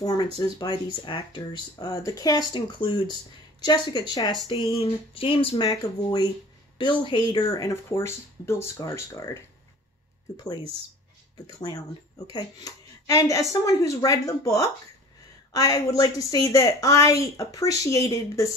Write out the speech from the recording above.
Performances by these actors. The cast includes Jessica Chastain, James McAvoy, Bill Hader, and of course, Bill Skarsgaard, who plays the clown, okay? And as someone who's read the book, I would like to say that I appreciated the